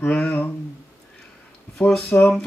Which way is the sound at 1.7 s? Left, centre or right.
Centre.